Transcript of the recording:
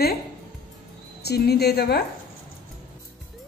ଚିନି ଦେଇଦେବା।